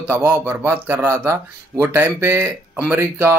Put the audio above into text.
तबाह बर्बाद कर रहा था, वो टाइम पे अमेरिका।